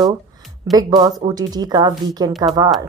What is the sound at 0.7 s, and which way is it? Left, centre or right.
Speech, centre.